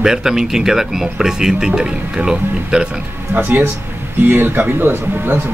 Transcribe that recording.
Ver también quién queda como presidente interino, que es lo interesante. Así es. Y el Cabildo de Zapotlán se